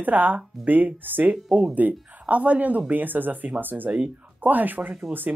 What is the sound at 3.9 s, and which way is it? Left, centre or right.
Speech, right.